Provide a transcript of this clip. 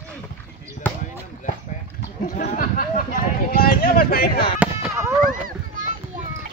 Mulainya pas main.